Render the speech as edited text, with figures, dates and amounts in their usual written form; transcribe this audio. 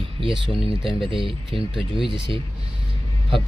યશ સોનીની તમે બધી ફિલ્મ તો જોઈ જ હશે. ફક્ત.